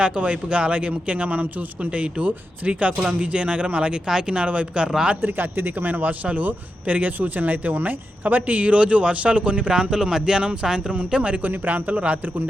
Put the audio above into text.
వైపుగా, అలాగే ముఖ్యంగా మనం చూసుకుంటే ఇటు శ్రీకాకుళం, విజయనగరం, అలాగే కాకినాడ వైపుగా రాత్రికి అత్యధికమైన వర్షాలు పెరిగే సూచనలు అయితే ఉన్నాయి. కాబట్టి ఈరోజు వర్షాలు కొన్ని ప్రాంతాల్లో మధ్యాహ్నం, సాయంత్రం ఉంటే మరికొన్ని ప్రాంతాల్లో రాత్రికి ఉండే.